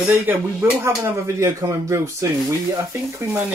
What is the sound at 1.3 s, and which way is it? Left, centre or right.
Speech, right.